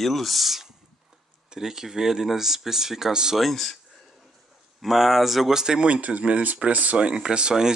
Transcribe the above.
Quilos. Teria que ver ali nas especificações. Mas eu gostei muito, as minhas impressões.